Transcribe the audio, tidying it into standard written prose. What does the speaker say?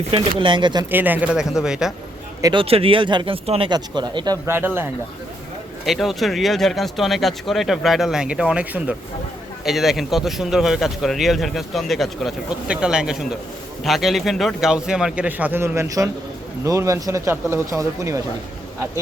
Different টাইপের লেহেঙ্গা চান, এই লেহেঙ্গাটা দেখেন তো ভাই, এটা এটা হচ্ছে রিয়েল ঝাড়খান্ড স্টোনে কাজ করা, এটা ব্রাইডাল লেহেঙ্গা। এটা হচ্ছে রিয়েল ঝাড়খান্ড স্টোনে কাজ করা, এটা ব্রাইডাল লেহেঙ্গা, এটা অনেক সুন্দর। এই যে দেখেন কত সুন্দরভাবে কাজ করা, রিয়েল ঝাড়খান্ড স্টোন দিয়ে কাজ করা আছে, প্রত্যেকটা লেহেঙ্গা সুন্দর। ঢাকা এলিফেন্ট রোড, গাউসিয়া মার্কেটের সাথে নূর ম্যানশন, নূর ম্যানশনের চারতলা হচ্ছে আমাদের পূর্ণিমা শাড়ি। আর।